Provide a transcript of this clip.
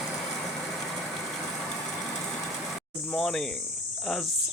Good morning. आज.